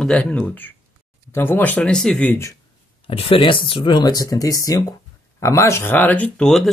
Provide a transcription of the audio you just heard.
10 minutos. Então eu vou mostrar nesse vídeo a diferença dessas duas moedas de 75, a mais rara de todas.